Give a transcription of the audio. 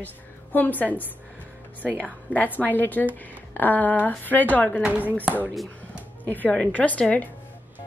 HomeSense. So yeah, that's my little fridge organizing story. If you're interested.